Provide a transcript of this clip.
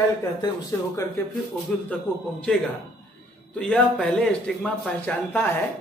कहते हैं, उससे होकर के फिर ओव्यूल तक वो पहुंचेगा। तो यह पहले स्टिग्मा पहचानता है।